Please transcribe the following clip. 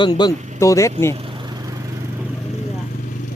เบิ่งตัวเด็ดนี่